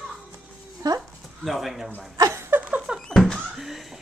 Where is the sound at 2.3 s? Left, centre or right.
Right.